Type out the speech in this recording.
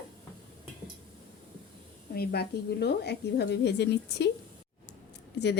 আমি বাকিগুলো একইভাবে ভেজে নিচ্ছি। যে।